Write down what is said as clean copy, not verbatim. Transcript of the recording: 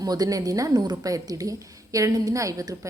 ಮೊದಲನೇ ದಿನ 100 ರೂಪಾಯಿ ಎತ್ತಿಡಿ, ಎರಡನೇ ದಿನ 50 ರೂಪಾಯಿ.